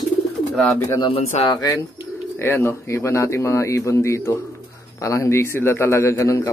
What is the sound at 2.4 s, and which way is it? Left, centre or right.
A man's voice, left.